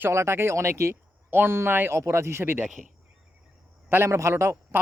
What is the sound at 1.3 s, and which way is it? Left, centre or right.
Speech, right.